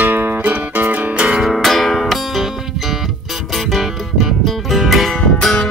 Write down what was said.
(no speech)